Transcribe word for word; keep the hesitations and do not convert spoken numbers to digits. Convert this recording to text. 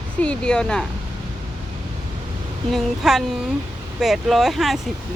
ซี่เดียวน่ะ หนึ่งพันแปดร้อยห้าสิบ